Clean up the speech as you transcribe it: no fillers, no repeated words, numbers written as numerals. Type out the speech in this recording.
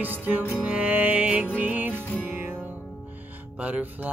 Still make me feel butterflies.